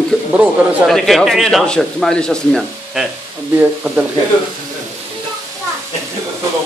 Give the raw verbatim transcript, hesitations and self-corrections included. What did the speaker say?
مبروك الرسالة. هذيك تاعي أنا. معليش اسلمان. ربي يقدر الخير.